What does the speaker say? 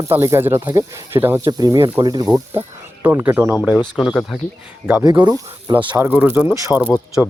তালিকায় যেটা থাকে সেটা হচ্ছে প্রিমিয়াম কোয়ালিটির ভুট্টা, টনকে টন আমরা ইউজ করে থাকি। গাভী গরু প্লাস ষাঁড় গরুর জন্য সর্বোচ্চ।